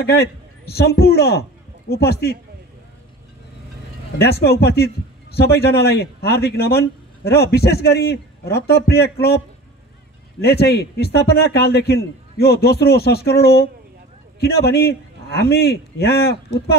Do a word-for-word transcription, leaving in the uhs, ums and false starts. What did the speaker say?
लगायत सम्पूर्ण उपस्थित ड्यासमा उपस्थित सबैजनालाई हार्दिक नमन र विशेष गरी रत्नप्रिय क्लबले चाहिँ स्थापना कालदेखि यो दोस्रो संस्करण हो, किनभने हामी यहाँ उत्पादन।